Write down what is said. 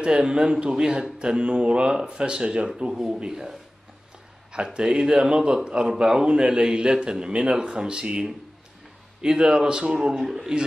فتيممت بها التنور فسجرته بها، حتى إذا مضت 40 ليلة من 50 إذا.